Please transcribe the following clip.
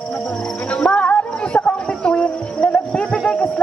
Maaaring isa kang bituin na nagbibigay.